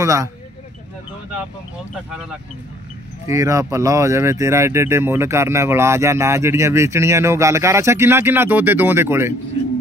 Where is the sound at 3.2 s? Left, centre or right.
Centre.